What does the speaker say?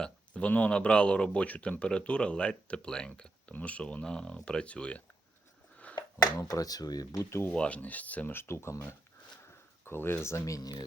Воно набрало робочу температуру ледь тепленька, тому що вона працює. Воно працює. Будьте уважні з цими штуками, коли замінюєте.